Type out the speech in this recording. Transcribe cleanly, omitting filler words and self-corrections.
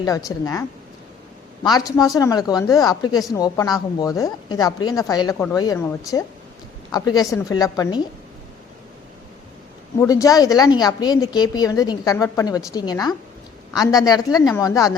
வச்சுருங்க. மார்ச் மாதம் நம்மளுக்கு வந்து அப்ளிகேஷன் ஓப்பன் ஆகும்போது இதை அப்படியே இந்த ஃபைலை கொண்டு போய் நம்ம வச்சு application fill up பண்ணி, முடிஞ்சால் இதெல்லாம் நீங்கள் அப்படியே இந்த கேபியை வந்து நீங்கள் கன்வெர்ட் பண்ணி வச்சிட்டிங்கன்னா அந்தந்த இடத்துல நம்ம வந்து அந்த.